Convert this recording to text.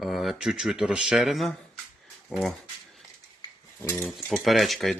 Чуть-чуть розширена. О, поперечка.